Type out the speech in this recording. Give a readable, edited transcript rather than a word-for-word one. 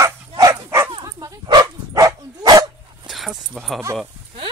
Das war aber.